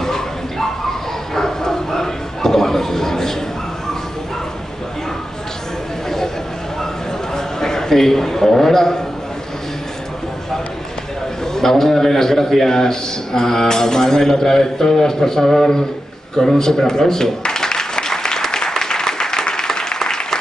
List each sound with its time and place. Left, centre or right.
0.0 s bow-wow: centre
6.0 s chatter: centre
7.3 s a sound: centre
11.5 s a man's voice: centre
16.3 s applause: centre